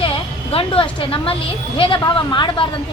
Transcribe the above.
ಗಂಡು ಅಷ್ಟೇ, ನಮ್ಮಲ್ಲಿ ಭೇದ ಭಾವ ಮಾಡಬಾರ್ದಂತ.